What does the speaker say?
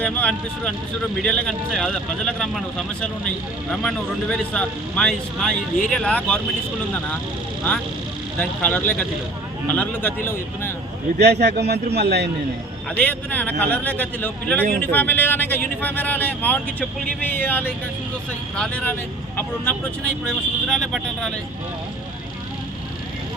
ఏమో అనిపిస్తారు మీడియాలో కనిపిస్తాయి కదా. ప్రజలకు రమ్మను, సమస్యలు ఉన్నాయి రమ్మను, 2000 ఇస్తా. మా ఏరియాలో గవర్నమెంట్ స్కూల్ ఉందన్నా, దానికి కలర్లే గతిలో, కలర్లు గతిలో చెప్తున్నా. విద్యాశాఖ మంత్రి మళ్ళీ అయింది నేను. అదే చెప్తున్నా అన్న, కలర్లే గతిలో. పిల్లలకి యూనిఫామే లేదన్న, ఇంకా యూనిఫామే రాలే. మావానికి చెప్పులు గివి రాలే, ఇంకా షూస్ వస్తాయి, రాలే రాలే. అప్పుడు ఉన్నప్పుడు వచ్చినాయి, ఇప్పుడు ఏమో షూస్ రాలే, బట్టలు రాలే.